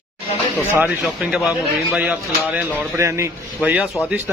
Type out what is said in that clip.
तो सारी शॉपिंग के बाद मुबीन भाई आप खिला रहे हैं लाहौर बिरयानी। भैया स्वादिष्ट।